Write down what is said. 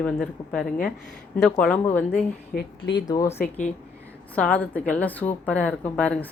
வந்திருக்கு பாருங்கள். இந்த குழம்பு வந்து இட்லி, தோசைக்கு, சாதத்துக்கெல்லாம் சூப்பராக இருக்கும் பாருங்கள்.